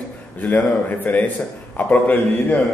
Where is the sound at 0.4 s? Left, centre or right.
Left.